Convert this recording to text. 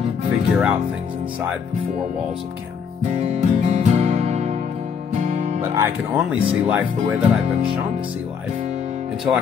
figure out things inside the four walls of Ken. But I can only see life the way that I've been shown to see life until I